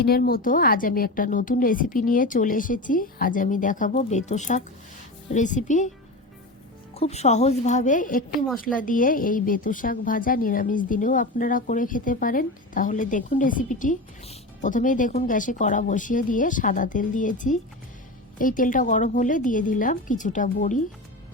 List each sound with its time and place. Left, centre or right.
0.0 s a woman's voice: left
6.9 s a woman's voice: centre